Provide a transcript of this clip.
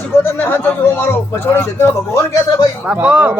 શિકોતરને હાચો જુઓ મારો પછોડી સિદ્ધ ભગવાન કે છે ભાઈ. બાપો.